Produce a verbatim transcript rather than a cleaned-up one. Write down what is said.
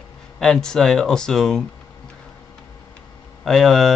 And I also I uh.